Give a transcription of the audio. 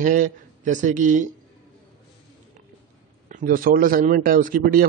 हैं, जैसे कि जो सोल्ड असाइनमेंट है उसकी PDF।